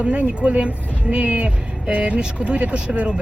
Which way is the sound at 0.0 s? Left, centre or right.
Right.